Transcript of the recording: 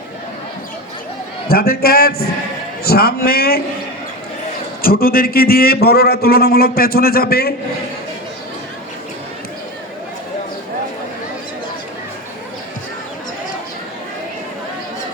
যাদের ক্যাপস সামনে, ছোটদেরকে দিয়ে বড়রা তুলনামূলক পেছনে যাবে।